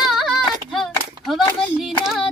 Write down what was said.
हवा मल्लीनाथ।